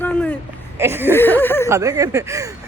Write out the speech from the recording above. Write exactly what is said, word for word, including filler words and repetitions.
അതെങ്ങനെ?